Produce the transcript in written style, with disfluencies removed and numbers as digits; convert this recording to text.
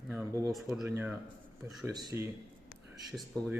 Було сходження першої осі 6,5.